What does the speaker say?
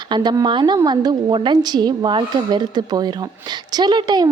அந்த மனம் வந்து உடஞ்சி வாழ்க்கை வெறுத்து போயிடும். சில டைம்.